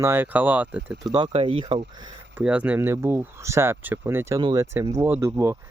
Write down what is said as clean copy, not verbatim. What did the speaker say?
Калатити. Туди я їхав, бо я з ним не був, шепче. Вони тягнули цим воду, бо.